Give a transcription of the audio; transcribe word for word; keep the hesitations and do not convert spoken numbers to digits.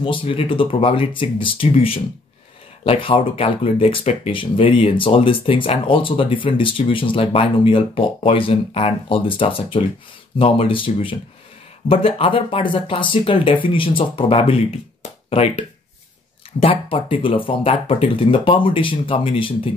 Mostly related to the probabilistic distribution, like how to calculate the expectation, variance, all these things, and also the different distributions like binomial, po- Poisson, and all this stuff actually, normal distribution. But the other part is the classical definitions of probability, right? That particular, from that particular thing, the permutation combination thing.